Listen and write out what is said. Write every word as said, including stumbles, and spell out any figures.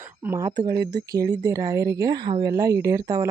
ಮಾತುಗಳಿದ್ದು ಕೇಳಿದ್ದೆ ರಾಯರಿಗೆ, ಅವೆಲ್ಲ ಈಡೇರ್ತಾವಲ್ಲ.